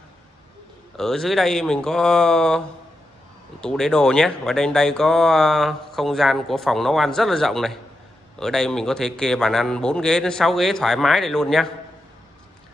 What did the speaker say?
Ở dưới đây mình có tủ để đồ nhé. Và đây đây có không gian của phòng nấu ăn rất là rộng này. Ở đây mình có thể kê bàn ăn 4 ghế đến 6 ghế thoải mái đây luôn nhé.